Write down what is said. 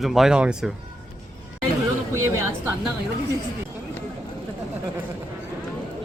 좀 많이 당황했어요. 돌려놓고 얘 왜 아직도 안 나가 이러고 있을 수도.